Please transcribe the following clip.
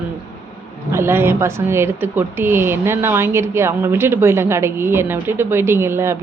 எல்லாம் என் பசங்க எடுத்து கொட்டி என்னென்ன வாங்கியிருக்கு, அவங்க விட்டுட்டு போயிட்டாங்க கடைக்கு, என்னை விட்டுட்டு போயிட்டீங்கல்ல.